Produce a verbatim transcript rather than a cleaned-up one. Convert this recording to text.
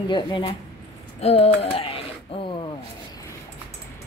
เยอะเลยนะ เออ โอ้ย